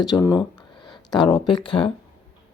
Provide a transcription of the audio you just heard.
জন্য তার অপেক্ষা।